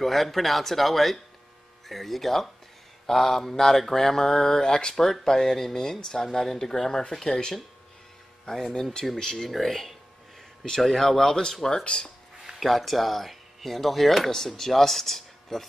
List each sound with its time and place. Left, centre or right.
0.0 s speech: centre
9.5 s speech: centre; by 12.1 s left
12.5 s speech: centre